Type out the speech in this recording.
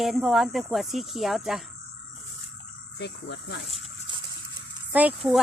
ห็นเพราะว่ามันเป็นขวดสีเขียวจ้ะ ใส่ขวดหน่อย ใส่ขวด